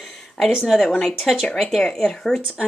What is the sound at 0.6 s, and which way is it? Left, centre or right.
Speech, centre.